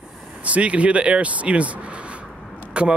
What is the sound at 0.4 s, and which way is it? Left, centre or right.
Speech, right.